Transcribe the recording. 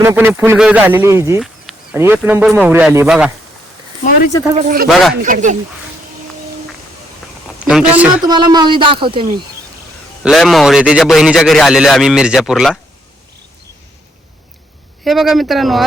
पूर्णपणे फुलगळ झालेली आहे हिची आणि एक नंबर मोहरी आली बघा. मोहरीचं थोडं थोडं बघा. पाणी काढते मी. तुमची मित्रांनो, तुम्हाला मोहरी दाखवते मी. लय मोहरी आहे. तिच्या बहिणीच्या घरी आलेलो आहे आम्ही मिर्जापूरला. हे बघा मित्रांनो.